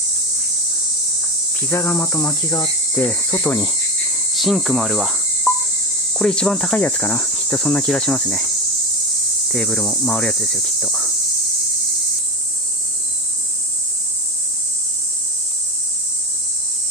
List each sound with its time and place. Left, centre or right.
1.6 s cricket: left
3.0 s speech: left
4.4 s cricket: centre
6.8 s cricket: left
7.5 s cricket: centre
9.5 s cricket: centre